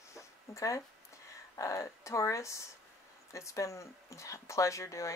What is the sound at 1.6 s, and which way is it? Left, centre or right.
Speech, left.